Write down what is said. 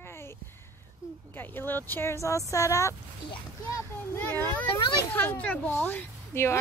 Right. Got your little chairs all set up? Yeah. Yeah, they're really comfortable. You are?